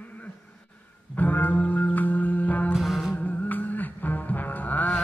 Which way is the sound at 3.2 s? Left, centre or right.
Left.